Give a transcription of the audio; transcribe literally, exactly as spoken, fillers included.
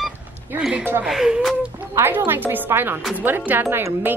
You're in big trouble. I don't like to be spied on, because what if Dad and I are making